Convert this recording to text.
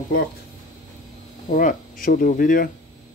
Block. Alright, short little video.